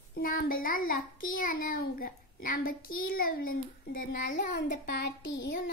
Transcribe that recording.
நாமெல்லாம் லக்கியானவங்க. நம்ம கீழே விழுந்ததுனால அந்த பாட்டியும்.